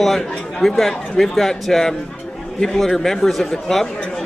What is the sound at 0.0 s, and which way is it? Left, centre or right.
A man's voice, centre.